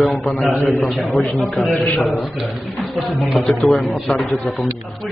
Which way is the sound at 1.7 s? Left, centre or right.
Left.